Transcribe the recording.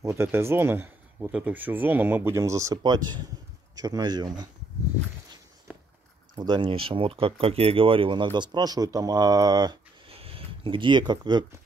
Вот этой зоны, вот эту всю зону мы будем засыпать черноземом в дальнейшем. Вот как я и говорил, иногда спрашивают там, а где, как.